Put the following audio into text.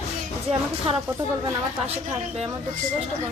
যে আমাকে খারাপ কথা বলবে না, আমার পাশে থাকবে, আমার দুঃখ কষ্ট।